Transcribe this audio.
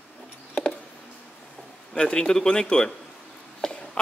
Na trinca do conector.